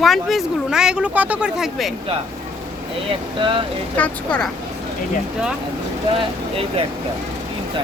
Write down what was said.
One পিসগুলো না, এগুলো কত করে থাকবে? এই একটা, কাজ করা। দুইটা, এইটা একটা, তিনটা।